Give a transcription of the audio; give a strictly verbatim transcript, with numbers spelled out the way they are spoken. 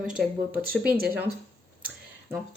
Jeszcze jak były po trzy pięćdziesiąt. No,